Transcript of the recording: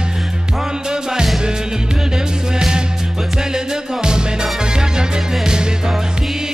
On the Bible, people them swear, but tell you the coming of a Jah Jah is near, because he.